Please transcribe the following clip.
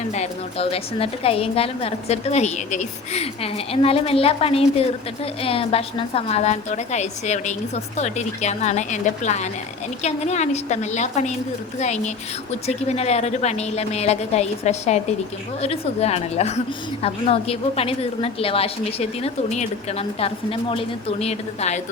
ഉണ്ടായിരുന്നു കേട്ടോ. വിശന്നിട്ട് കയ്യും കാലും വിറച്ചിട്ട് വയ്യ ഗൈസ്. എന്നാലും എല്ലാ പണിയും തീർത്തിട്ട് ഭക്ഷണം സമാധാനത്തോടെ കഴിച്ച് എവിടെയെങ്കിലും സ്വസ്ഥമായിട്ട് ഇരിക്കാമെന്നാണ് എന്റെ പ്ലാന്. എനിക്കങ്ങനെയാണ് ഇഷ്ടം. എല്ലാ പണിയും തീർത്ത് കഴിഞ്ഞ് ഉച്ചയ്ക്ക് പിന്നെ വേറൊരു പണിയില്ല, മേലൊക്കെ കഴുകി ഫ്രഷായിട്ടിരിക്കുമ്പോൾ ഒരു സുഖമാണല്ലോ. അപ്പം നോക്കിയപ്പോൾ പണി തീർന്നിട്ടില്ല. വാഷിംഗ് മെഷീനിൽ നിന്ന് തുണി എടുക്കണം, ടെറസിന്റെ മുകളിൽ നിന്ന് തുണി എടുത്ത് താഴ്ത്തു.